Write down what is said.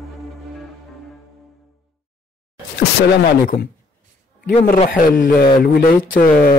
السلام عليكم. اليوم نروح لولاية.